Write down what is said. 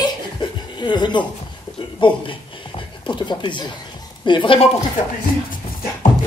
Non. Bon, mais pour te faire plaisir. Mais vraiment pour te faire plaisir. Tiens.